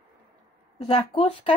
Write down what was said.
Закуска.